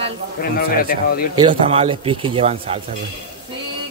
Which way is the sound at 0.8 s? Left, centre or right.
Left.